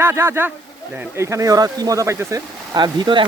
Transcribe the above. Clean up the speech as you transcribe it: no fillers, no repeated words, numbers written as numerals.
যা যা। দেখেন এইখানে ওরা কি মজা পাইতেছে। আর ভিতরে।